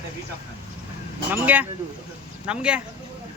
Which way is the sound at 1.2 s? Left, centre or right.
Centre.